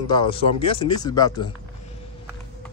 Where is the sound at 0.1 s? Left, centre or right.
Centre.